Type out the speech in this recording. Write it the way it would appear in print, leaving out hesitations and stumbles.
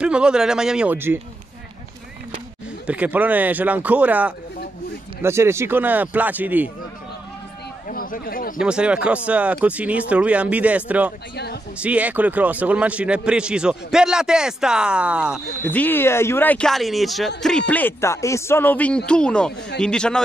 primo gol della Real Miami oggi, perché il pallone ce l'ha ancora la Serie C con Placidi. Vediamo se arriva il cross col sinistro, lui è ambidestro. Sì, eccolo il cross col mancino, è preciso per la testa di Juraj Kalinic, tripletta, e sono 21 in 19.